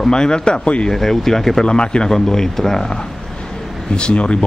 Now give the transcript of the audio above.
Ma in realtà poi è utile anche per la macchina quando entra il signor Ribot.